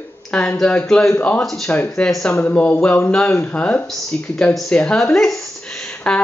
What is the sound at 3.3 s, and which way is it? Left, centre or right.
Speech, left.